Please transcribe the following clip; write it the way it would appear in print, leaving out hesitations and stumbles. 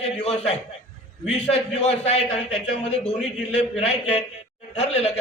दिवस आहेत, 20च दिवस आहेत आणि त्याच्यामध्ये दोन्ही जिल्हे फिरायचे आहेत. ठरलेलं.